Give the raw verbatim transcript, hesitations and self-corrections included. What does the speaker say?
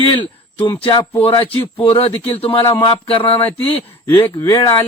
तुमच्या पोराची पोरं देखील तुम्हाला माफ करणार नाही. ती एक वेळ आल्या.